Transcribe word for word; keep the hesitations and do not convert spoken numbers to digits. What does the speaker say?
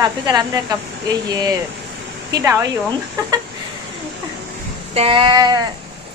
Figure-an ekka iye pida oyong. Te.